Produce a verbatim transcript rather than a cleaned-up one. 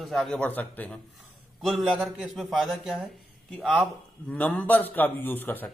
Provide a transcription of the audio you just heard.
से आगे बढ़ सकते हैं। कुल मिलाकर के इसमें फायदा क्या है कि आप नंबर्स का भी यूज कर सकते हैं।